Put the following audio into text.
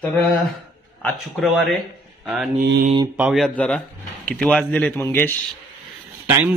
तर आज शुक्रवार आहे आणि पाहूयात जरा किती वाजलेले आहेत. मंगेश, टाइम.